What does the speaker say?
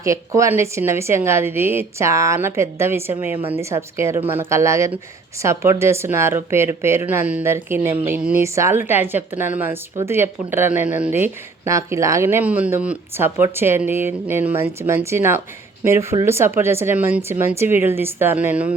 ఎక్కువ అండి, చిన్న విషయం కాదు ఇది, చాలా పెద్ద విషయం. 1000 మంది సబ్స్క్రైబర్ మనకు అలాగే సపోర్ట్ చేస్తున్నారు. పేరు పేరున అందరికీ నేను ఇన్నిసార్లు thanks చెప్తున్నాను, మనస్ఫూర్తిగా చెప్పుకుంటున్నాను నేనండి. నాకు ఇలాగనే ముందు సపోర్ట్ చేయండి. నేను మంచి మంచి మీరు ఫుల్ సపోర్ట్ చేస్తే నేను మంచి మంచి వీడియోలు తీస్తాను నేను.